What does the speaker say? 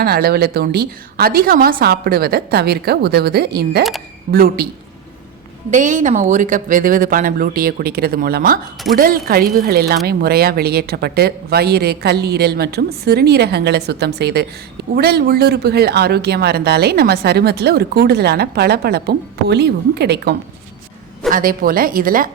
அளவில் தூண்டி அதிகமாக சாப்பிடுவதை தவிர்க்க உதவுது இந்த blue tea. Daily நம்ம ஒரு கப் வெது வெதுப்பான ப்ளூ டீயை குடிக்கிறது மூலமாக உடல் கழிவுகள் எல்லாமே முறையாக வெளியேற்றப்பட்டு வயிறு, கல்லீரல் மற்றும் சிறுநீரகங்களை சுத்தம் செய்து உடல் உள்ளுறுப்புகள் ஆரோக்கியமாக இருந்தாலே நம்ம சருமத்தில் ஒரு கூடுதலான பளபளப்பும் பொலிவும் கிடைக்கும். அதே போல் இதில்